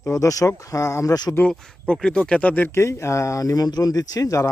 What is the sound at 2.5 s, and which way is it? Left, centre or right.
Speech, left.